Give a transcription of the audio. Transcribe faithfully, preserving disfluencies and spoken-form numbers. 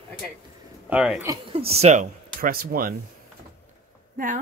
Okay. All right. So press one. Now.